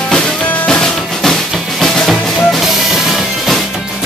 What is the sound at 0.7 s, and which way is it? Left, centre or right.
Drum, centre.